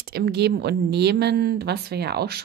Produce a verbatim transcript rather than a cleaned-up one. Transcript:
Im Geben und Nehmen, was wir ja auch schon